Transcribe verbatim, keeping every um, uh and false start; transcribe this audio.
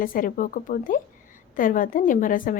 సరిపోకపోతే తర్వాత నిమ్మరసం.